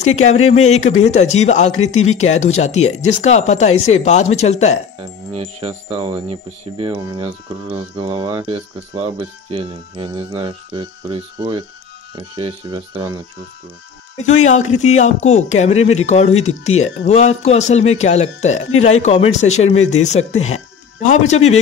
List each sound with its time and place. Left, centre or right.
0.0 s speech: left
5.3 s music: right
12.2 s speech: centre
14.2 s speech: left